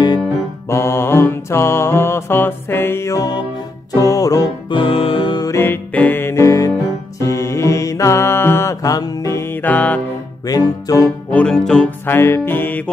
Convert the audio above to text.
멈춰 서세요. 초록불일 때는 지나갑니다. 왼쪽 오른쪽 살피고.